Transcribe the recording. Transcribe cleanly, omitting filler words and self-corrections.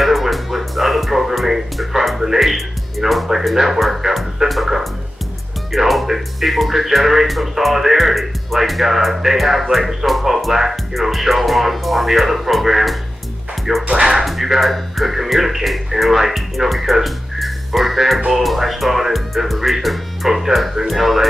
With other programming across the nation. You know, it's like a network, Pacifica. You know, if people could generate some solidarity, like they have like a so-called black, you know, show on the other programs, you know, perhaps you guys could communicate and like, you know, because, for example, I saw that there's a recent protest in LA.